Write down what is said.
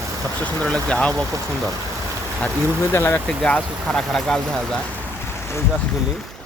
সবচেয়ে সুন্দর লাগছে, আবহাওয়া খুব সুন্দর। আর ইউরোপে দেখলাম একটা গাছ, খাড়া খাড়া গাছ দেখা যায়, ওই গাছগুলি।